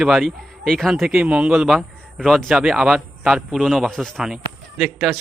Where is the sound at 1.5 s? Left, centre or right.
Centre.